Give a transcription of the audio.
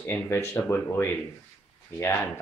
And vegetable oil. Yan.